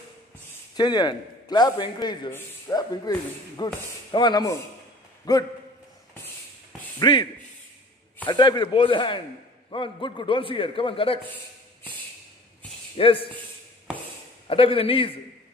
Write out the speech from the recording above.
Change hand. Clap, encourage. Clap, encourage. Good. Come on, Namu. Good. Breathe. Attack with both hands. Come on, good, good. Don't see here. Come on, attack. Yes. Attack with the knees.